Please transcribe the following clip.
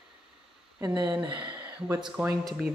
And then what's going to be